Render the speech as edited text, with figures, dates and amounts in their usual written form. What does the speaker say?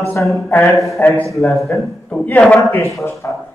Function at x less than 2, ये हमारा case first था।